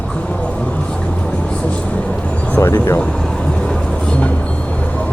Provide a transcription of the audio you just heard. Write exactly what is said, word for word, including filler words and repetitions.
สวยทีเดียว